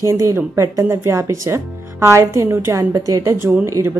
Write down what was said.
ഉത്തരേന്ത്യയിലും പെട്ടെന്ന് വ്യാപിച്ച് 1858 ജൂൺ.